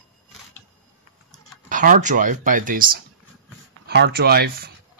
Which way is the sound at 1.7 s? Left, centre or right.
Right.